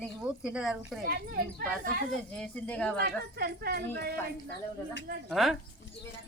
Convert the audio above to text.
నీకు తిన్న జరుగుతున్నాయి. నీకు భర్త పూజ చేసిందే కావాలి. నీ పంటలే ఉండదా? ఆ?